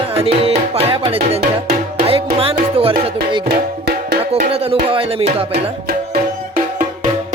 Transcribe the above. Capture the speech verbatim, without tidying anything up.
आणि पाया पडायचे त्यांच्या. हा एक मान असतो वर्षातून एकदा, हा कोकणात अनुभवायला मिळतो आपल्याला.